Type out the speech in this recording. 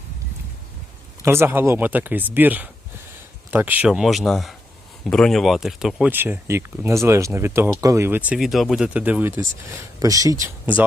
Ну, загалом такий збір, так що можна бронювати, хто хоче, і незалежно від того, коли ви це відео будете дивитись, пишіть.